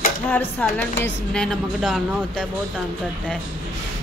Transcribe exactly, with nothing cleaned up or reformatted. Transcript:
हर सालन में इसने नमक डालना होता है, बहुत तंग करता है।